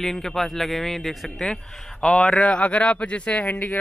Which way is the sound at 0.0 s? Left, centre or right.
Centre.